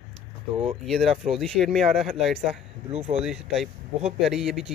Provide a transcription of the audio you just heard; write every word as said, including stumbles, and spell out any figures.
तो ये ज़रा फ्रोजी शेड में आ रहा है, लाइट सा ब्लू फ्रोजी टाइप, बहुत प्यारी ये भी चीज़।